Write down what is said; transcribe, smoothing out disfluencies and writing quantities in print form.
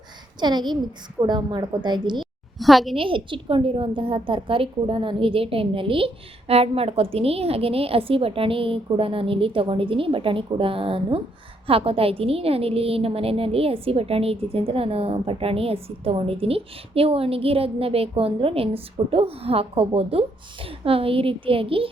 ಚೆನ್ನಾಗಿ ಮಿಕ್ಸ್ ಕೂಡ ಮಾಡ್ಕೋತಾ ಇದ್ದೀನಿ. ಹಾಗೆಯೇ ಹೆಚ್ಚಿಟ್ಕೊಂಡಿರುವಂತಹ ತರಕಾರಿ ಕೂಡ ನಾನು ಇದೇ ಟೈಮ್ನಲ್ಲಿ ಆ್ಯಡ್ ಮಾಡ್ಕೊತೀನಿ. ಹಾಗೆಯೇ ಹಸಿ ಬಟಾಣಿ ಕೂಡ ನಾನಿಲ್ಲಿ ತೊಗೊಂಡಿದ್ದೀನಿ. ಬಟಾಣಿ ಕೂಡ ಹಾಕೋತಾ ಇದ್ದೀನಿ. ನಾನಿಲ್ಲಿ ನಮ್ಮ ಮನೆಯಲ್ಲಿ ಹಸಿ ಬಟಾಣಿ ಇದ್ದಿದ್ದರಿಂದ ನಾನು ಬಟಾಣಿ ಹಸಿ ತೊಗೊಂಡಿದ್ದೀನಿ. ನೀವು ಒಣಗಿರೋದನ್ನ ಬೇಕು ಅಂದರೂ ನೆನೆಸ್ಬಿಟ್ಟು ಹಾಕ್ಕೋಬೋದು. ಈ ರೀತಿಯಾಗಿ.